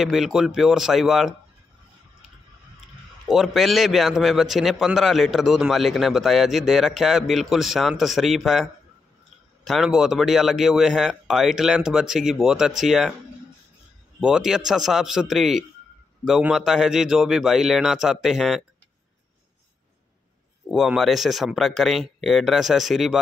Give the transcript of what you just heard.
बिल्कुल प्योर साहिवाल। और पहले ब्यांत में बच्ची ने 15 लीटर दूध मालिक ने बताया जी दे रखा है। बिल्कुल शांत शरीफ है, थन बहुत बढ़िया लगे हुए हैं, हाइट लेंथ बच्ची की बहुत अच्छी है, बहुत ही अच्छा साफ सुथरी गौ माता है जी। जो भी भाई लेना चाहते हैं वो हमारे से संपर्क करें। एड्रेस है श्री।